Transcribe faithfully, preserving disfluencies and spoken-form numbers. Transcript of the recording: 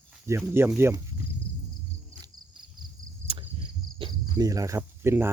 เยี่ยมเยี่ยมเยี่ยม นี่แหละครับเป็นนา